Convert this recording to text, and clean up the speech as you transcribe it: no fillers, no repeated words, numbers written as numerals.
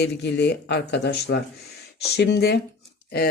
Sevgili arkadaşlar. Şimdi.